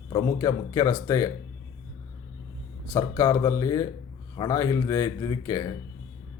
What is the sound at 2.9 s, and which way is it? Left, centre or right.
Speech, centre.